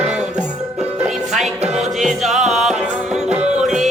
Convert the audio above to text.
বৃথাই খোঁজে জনম ভরে।